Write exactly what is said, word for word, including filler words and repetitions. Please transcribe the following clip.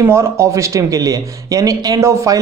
और of stream के लिए, यानी end of file.